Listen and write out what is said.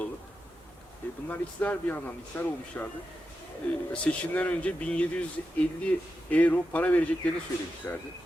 Bunlar iktidar bir yandan iktidar olmuşlardı. Seçimden önce 1750 euro para vereceklerini söylemişlerdi.